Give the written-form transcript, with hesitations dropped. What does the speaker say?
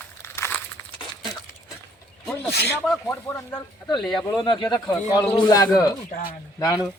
કોઈ નક્કી ના પડે ખોટ ફોટ અંદર. આ તો લેબડો નાખ્યો તો કળવું લાગે. તાન. નાનું.